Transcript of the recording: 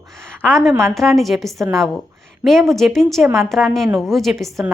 ఆమె మంత్రాన్ని జపిస్తున్నావు. మేము జపించే మంత్రాన్ని నువ్వు జపిస్తున్నావు.